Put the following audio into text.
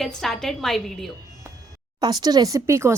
Get started my video. First recipe కోసం.